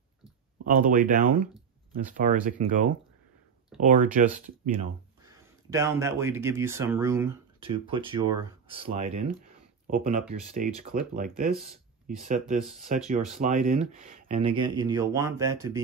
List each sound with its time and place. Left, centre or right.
0.7 s speech: right
5.2 s speech: centre